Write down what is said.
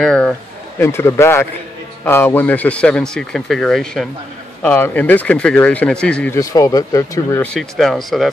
Into the back when there's a 7-seat configuration. In this configuration, it's easy. You just fold the two rear seats down, so that's